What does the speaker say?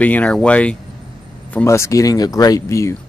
Be in our way from us getting a great view.